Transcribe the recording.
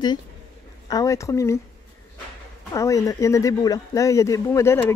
Ah ouais, trop mimi. Ah ouais, il y en a des beaux là. Là, il y a des beaux modèles avec.